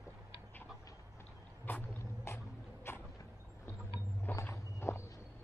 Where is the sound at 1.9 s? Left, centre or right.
Left.